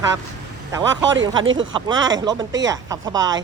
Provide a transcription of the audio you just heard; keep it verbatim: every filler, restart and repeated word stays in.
ครับ แต่ว่าข้อดีของคันนี้คือขับง่าย รถมันเตี้ย ขับสบาย